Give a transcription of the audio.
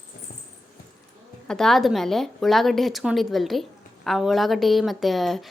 ಅದಾದ ಮೇಲೆ ಉಳ್ಳಾಗಡ್ಡಿ ಹೆಚ್ಕೊಂಡಿದ್ವಲ್ಲ ರೀ, ಆ ಉಳ್ಳಾಗಡ್ಡಿ ಮತ್ತು.